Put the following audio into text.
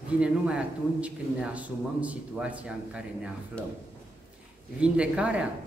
Vine numai atunci când ne asumăm situația în care ne aflăm. Vindecarea.